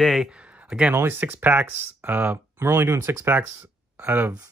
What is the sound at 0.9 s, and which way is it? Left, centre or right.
Speech, right.